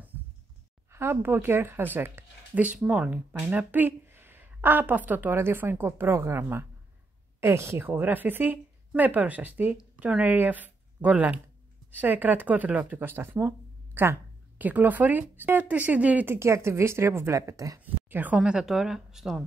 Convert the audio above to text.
Haboker Hazek. This morning πάει να πει από αυτό το ραδιοφωνικό πρόγραμμα έχει ηχογραφηθεί με παρουσιαστή τον Εριεφ Γκολάν σε κρατικό τηλεοπτικό σταθμό Καν. Κυκλοφορεί και τη συντηρητική ακτιβίστρια που βλέπετε. Και ερχόμεθα τώρα στον